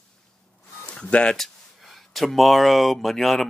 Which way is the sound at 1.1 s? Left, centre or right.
Left.